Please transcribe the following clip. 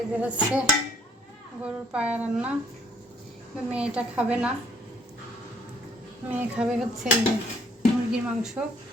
হচ্ছে গরুর পায়া রান্না। মেয়েটা খাবে না, মেয়ে খাবে হচ্ছে মুরগির মাংস।